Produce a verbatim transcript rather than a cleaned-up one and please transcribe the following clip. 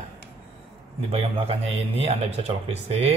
Di bagian belakangnya ini Anda bisa colok listrik.